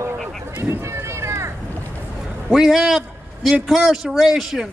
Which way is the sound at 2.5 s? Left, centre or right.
Centre.